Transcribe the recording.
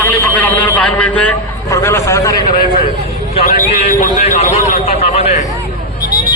चांगली पकड आपल्याला पाहायला मिळते. स्पर्धेला सहकार्य करायचंय, कारण की कोणत्याही गालबोट लागता कामा नये.